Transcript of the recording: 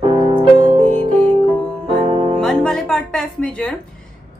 कभी देखो मन, मन वाले पार्ट पे एफ मेजर।